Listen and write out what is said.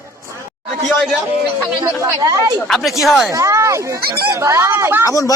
কি হয় এটা? আপনি কি হয়? আপন।